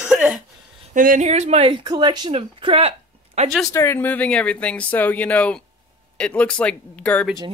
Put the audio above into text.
And then here's my collection of crap. I just started moving everything, so, you know, it looks like garbage in